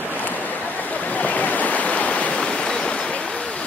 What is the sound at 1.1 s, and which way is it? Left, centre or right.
Waves, left.